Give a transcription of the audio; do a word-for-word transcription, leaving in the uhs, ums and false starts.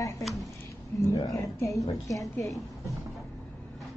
Ya. Quédate ahí, quédate ahí.